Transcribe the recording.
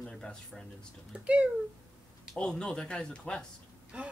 Their best friend instantly. Oh no, that guy's a quest.